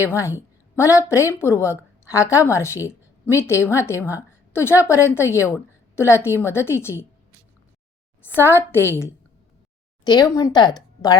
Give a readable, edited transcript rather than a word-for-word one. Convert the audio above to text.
जेव्हाही मला प्रेमपूर्वक हाका मारशील, मी तेव्हा तेव्हा तुझ्यापर्यंत येऊन तुला ती मदतीची साथ देईल. देव म्हणतात, बाळा.